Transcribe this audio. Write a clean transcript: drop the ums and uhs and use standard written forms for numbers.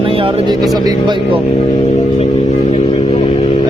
Nangyari dito sa big bike ko.